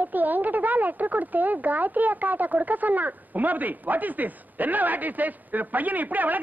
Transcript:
நேத்து என்கிட்ட தான் லெட்டர் கொடுத்து காயத்ரி அக்காட்ட கொடுக்க சொன்னான். Umapathi, what is this? என்ன what is this? இது பையனை இப்படியே?